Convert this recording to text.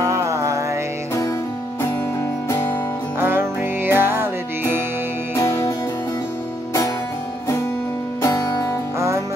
I'm reality. I'm